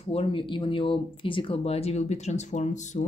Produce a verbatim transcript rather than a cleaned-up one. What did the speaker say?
Even your physical body will be transformed soon.